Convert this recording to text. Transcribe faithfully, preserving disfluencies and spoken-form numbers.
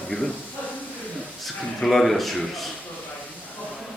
İlgili sıkıntılar yaşıyoruz.